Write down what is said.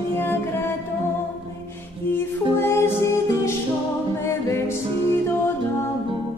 Agradome, i fuezi deshome vensido d'amor.